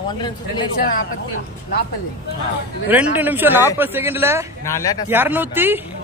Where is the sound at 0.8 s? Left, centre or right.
Left.